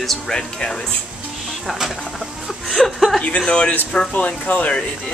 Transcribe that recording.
Is red cabbage. Shut up. Even though it is purple in color, it